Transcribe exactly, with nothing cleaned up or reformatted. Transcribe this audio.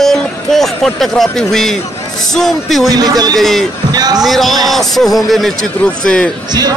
Post पर टकराती हुई, चूमती हुई निकल गई। निराश होंगे निश्चित रूप से।